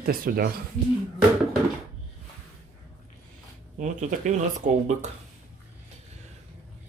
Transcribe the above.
Та сюди. Ну, тут такий у нас ковбик.